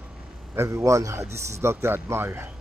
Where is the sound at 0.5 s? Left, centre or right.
Right.